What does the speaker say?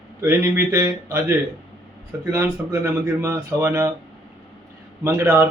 તો એ નિમિત્તે આજે સત્યનારાયણ સંપ્રદાયના મંદિરમાં સવારના મંગળા.